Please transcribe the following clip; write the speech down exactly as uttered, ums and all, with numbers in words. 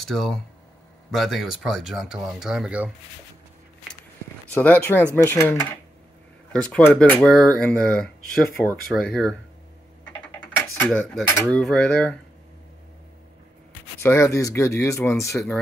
Still, but I think it was probably junked a long time ago. So that transmission, there's quite a bit of wear in the shift forks right here. See that, that groove right there? So I had these good used ones sitting around.